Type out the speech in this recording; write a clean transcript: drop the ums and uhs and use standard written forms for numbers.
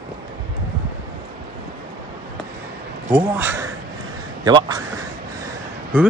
うわ、やば。う。